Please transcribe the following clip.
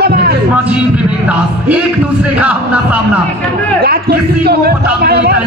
माझी, विवेक दास, एक दूसरे का अपना सामना, किसी को पता भी नहीं था।